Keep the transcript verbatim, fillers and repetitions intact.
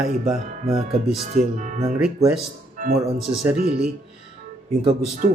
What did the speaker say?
Iba, mga kabistil, ng request, more on sa sarili, yung kagustuhan.